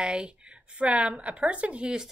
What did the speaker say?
From a person who used